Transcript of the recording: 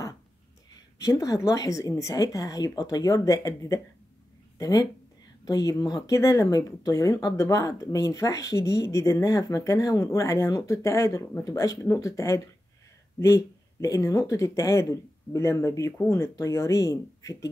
مش انت هتلاحظ ان ساعتها هيبقى تيار ده قد ده، تمام؟ طيب ما هو كده لما يبقوا التيارين قد بعض ما ينفعش دي دنها في مكانها ونقول عليها نقطة تعادل، ما تبقاش نقطة تعادل. ليه؟ لأن نقطة التعادل لما بيكون التيارين في اتجاه.